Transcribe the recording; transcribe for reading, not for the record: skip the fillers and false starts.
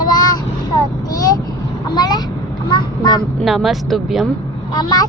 ಸರಸ್ವತಿ ಆಮೇಲೆ ಅಮ್ಮ. ನಮಸ್ತುಭ್ಯಂ. ನಮ.